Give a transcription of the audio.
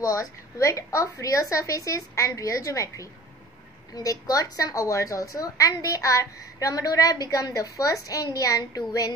Was width of real surfaces and real geometry. They got some awards also, and they are Ramadorai become the first Indian to win